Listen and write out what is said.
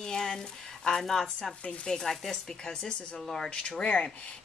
Not something big like this, because this is a large terrarium.